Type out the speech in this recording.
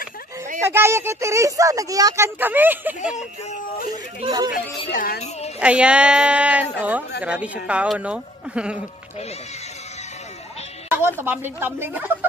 Kagaya kay Teresa, nag-iyakan kami. Ayan. Oh, grabe siya kao, no? Ako, tumambling-tambling.